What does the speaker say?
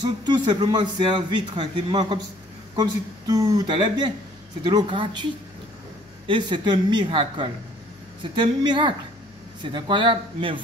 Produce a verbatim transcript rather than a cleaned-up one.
Sont tout simplement servis tranquillement, comme, comme si tout allait bien. C'est de l'eau gratuite. Et c'est un miracle. C'est un miracle. C'est incroyable, mais